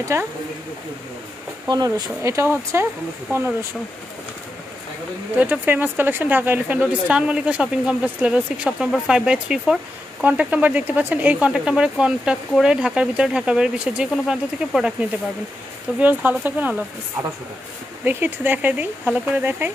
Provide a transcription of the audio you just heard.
এটা 1500, এটাও হচ্ছে 1500। তো এটা famous collection, Dhaka Elephant Road, Eastern Mallika shopping complex, level 6, shop number 5/34। Contact number দেখতে পাচ্ছেন, এই কন্ট্যাক্ট নাম্বারে কন্ট্যাক্ট করে ঢাকার ভিতরে, ঢাকার বাইরে, বিশ্বের যে কোনো প্রান্ত থেকে প্রোডাক্ট নিতে পারবেন। তো ভিউয়ার্স ভালো থাকবেন, আল্লাহ হাফেজ। 2800 টাকা। দেখি একটু দেখাই দিই, ভালো করে দেখাই।